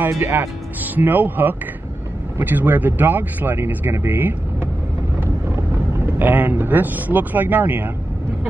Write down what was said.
Arrived at Snowhook, which is where the dog sledding is going to be. And this looks like Narnia.